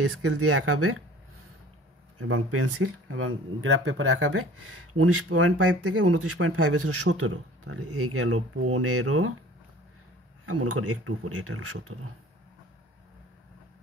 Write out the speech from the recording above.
Scale দিয়ে আঁকাবে এবং pencil এবং গ্রাফ পেপারে আঁকাবে। 19.5 থেকে 29.5 ছিল 17, তাহলে এই গেল 15, মনে করো একটু উপরে, এটা হলো 17।